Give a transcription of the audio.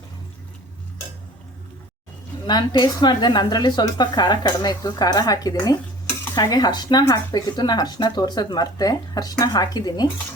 ನಾನು ಟೇಸ್ಟ್ ಮಾಡಿದೆ, ನಂದರಲ್ಲಿ ಸ್ವಲ್ಪ ಖಾರ ಕಡಿಮೆ ಇತ್ತು, ಖಾರ ಹಾಕಿದ್ದೀನಿ. ಹಾಗೆ ಅರ್ಶಿನ ಹಾಕಬೇಕಿತ್ತು, ನಾನು ಅರ್ಶಿನ ತೋರ್ಸೋದು ಮರ್ತೆ, ಅರ್ಶಿನ ಹಾಕಿದ್ದೀನಿ.